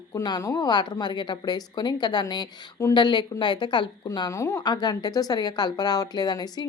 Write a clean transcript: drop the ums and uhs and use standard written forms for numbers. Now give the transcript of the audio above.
కలుపుకున్నాను. Water మరిగేటప్పుడు వేసుకొని ఇంకా దాన్ని ఉండలు లేకుండా అయితే కలుపుకున్నాను. ఆ గంటెతో సరిగ్గా కలప రావట్లేదు అనేసి.